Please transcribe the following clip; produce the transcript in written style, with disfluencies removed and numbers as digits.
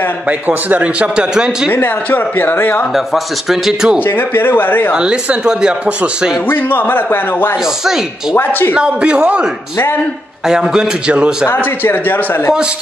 By considering chapter 20 and the verses 22. And listen to what the apostle said. He said, "Now behold, I am going to Jerusalem."